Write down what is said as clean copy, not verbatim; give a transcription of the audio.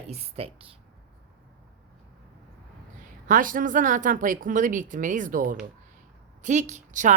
İstek. Harçlığımızdan artan parayı kumbarada biriktirmeliyiz, doğru. Tik.